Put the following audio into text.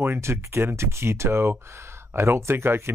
Going to get into keto. I don't think I can.